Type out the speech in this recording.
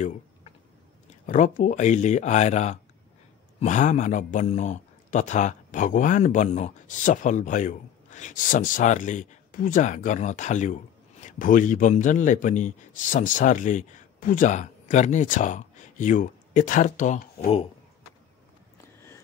र पो अहिले आएर महामानव बन्न तथा भगवान बन्न सफल भयो। संसारले पूजा गर्न थाल्यो। भोलि बमजनलाई पनि संसारले पूजा गर्नेछ। यो यथार्थ हो।